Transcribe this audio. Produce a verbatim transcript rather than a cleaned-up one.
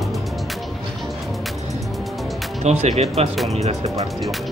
Entonces, ¿qué pasó? Mira, se partió.